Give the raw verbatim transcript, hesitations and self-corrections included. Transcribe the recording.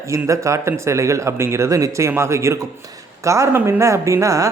இந்த காட்டன் சேலைகள் அப்படிங்கிறது நிச்சயமாக இருக்கும். காரணம் என்ன அப்படின்னா,